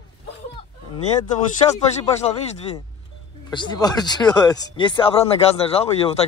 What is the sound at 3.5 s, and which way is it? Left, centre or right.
Speech, centre.